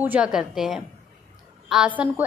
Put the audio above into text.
पूजा करते हैं। आसन को।